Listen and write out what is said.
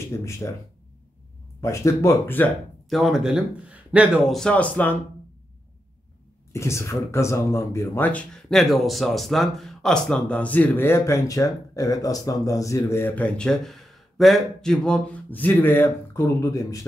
Demişler. Başlık bu. Güzel. Devam edelim. Ne de olsa aslan. 2-0 kazanılan bir maç. Ne de olsa aslan. Aslandan zirveye pençe. Evet, aslandan zirveye pençe. Ve Cimbom zirveye kuruldu demişler.